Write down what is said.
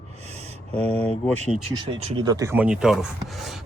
Głośniej, ciszej, czyli do tych monitorów.